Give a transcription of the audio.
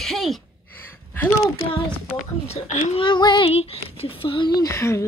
Hey, hello guys, welcome to On My Way to find her.